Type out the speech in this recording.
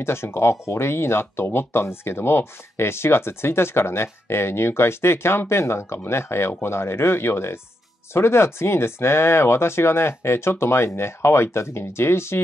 見た瞬間、あ、これいいなと思ったんですけども、4月1日からね、入会してキャンペーンなんかもね、行われるようです。それでは次にですね、私がね、ちょっと前にね、ハワイ行った時に JC